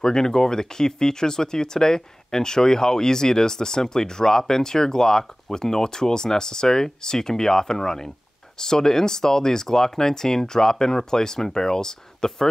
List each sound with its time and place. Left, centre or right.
0.0 s speech: centre